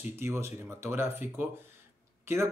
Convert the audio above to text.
Dispositivo cinematográfico que da